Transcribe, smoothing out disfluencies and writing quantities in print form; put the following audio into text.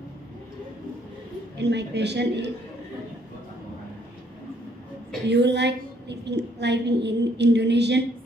And my question is, do you like living in Indonesian?